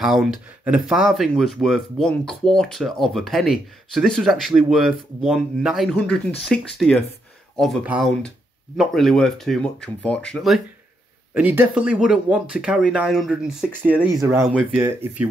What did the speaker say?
pound, and a farthing was worth 1/4 of a penny. So this was actually worth 1/960th of a pound. Not really worth too much, unfortunately. And you definitely wouldn't want to carry 960 of these around with you if you